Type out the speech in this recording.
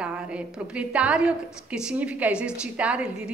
Proprietario che significa esercitare il diritto.